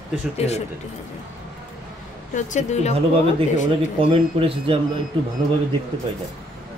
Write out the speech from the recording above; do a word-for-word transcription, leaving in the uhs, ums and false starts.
তেষট্টি হাজার টাকা। তেষট্টি হাজার। এটা হচ্ছে দুই লক্ষ ভালোভাবে দেখে অনেকে কমেন্ট করেছে যে আমরা একটু ভালোভাবে দেখতে পাই না।